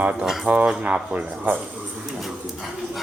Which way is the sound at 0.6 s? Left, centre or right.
Centre.